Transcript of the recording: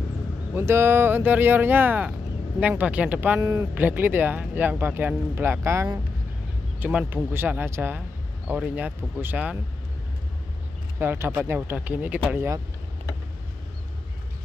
Untuk interiornya yang bagian depan backlit ya, yang bagian belakang cuman bungkusan aja, orinya bungkusan. Kalau dapatnya udah gini, kita lihat.